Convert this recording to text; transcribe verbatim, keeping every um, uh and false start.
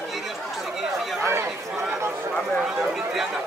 Κύριος που ξεκίνησε για πρώτη φορά πριν τριάντα.